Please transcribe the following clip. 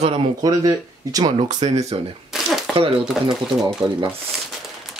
だからもうこれで1万6000円ですよね。かなりお得なことがわかります。